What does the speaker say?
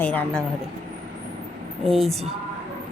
রান্নাঘরে। এই যে।